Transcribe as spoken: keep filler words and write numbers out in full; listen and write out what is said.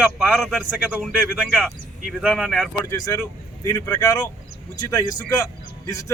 పారదర్శకత ఉండే విధంగా ఈ విధానాన్ని ఏర్పాటు చేశారు. దీని ప్రకారం ఉచిత ఇసుక డిజిటల్.